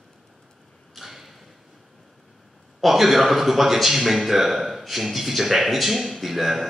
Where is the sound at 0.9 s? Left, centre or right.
Centre.